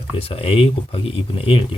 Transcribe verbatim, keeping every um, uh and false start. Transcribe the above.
그래서 a 곱하기 이분의 일.